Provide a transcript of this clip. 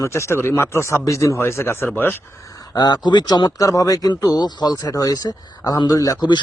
চেষ্টা করি। মাত্র 26 দিন হয়েছে গাছের বয়স। খুবই চমৎকারভাবে কিন্তু ফল সেট হয়েছে, আলহামদুলিল্লাহ। খুবই।